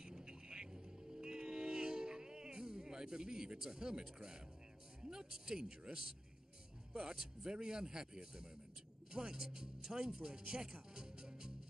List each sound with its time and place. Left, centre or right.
0.0 s music: centre
5.0 s a man's voice: centre